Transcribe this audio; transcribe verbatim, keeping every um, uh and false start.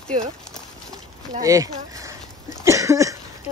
त्यो। ए।